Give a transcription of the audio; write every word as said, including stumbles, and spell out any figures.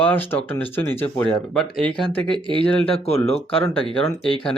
স্টকটা নিশ্চয়ই নিচে পড়ে যাবে। বাট এইখান থেকে এই যে র্যালিটা করলো, কারণটা কি? কারণ এইখানে।